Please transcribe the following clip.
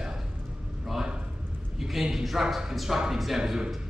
Right? You can construct an example to it.